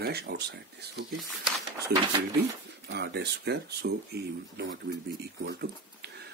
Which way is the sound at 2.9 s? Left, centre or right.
Right.